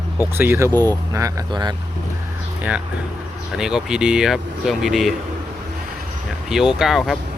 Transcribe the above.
6C เทอร์โบนะฮะตัวนั้น เนี่ย อันนี้ก็ PD ครับ เครื่อง PD เนี่ย PO9 ครับ